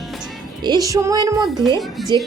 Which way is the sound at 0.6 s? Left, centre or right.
Centre.